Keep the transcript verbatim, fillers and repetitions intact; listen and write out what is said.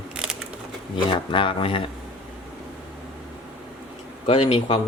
นี่ครับ น่ารักไหมฮะ ก็จะมีความ